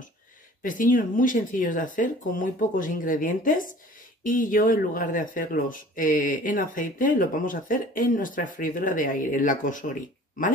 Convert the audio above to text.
Pestiños muy sencillos de hacer, con muy pocos ingredientes, y yo en lugar de hacerlos en aceite, los vamos a hacer en nuestra freidora de aire, en la Cosori, ¿vale?